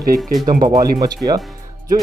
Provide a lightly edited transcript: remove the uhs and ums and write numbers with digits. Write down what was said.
देख के एकदम बवाल ही मच गया। जो।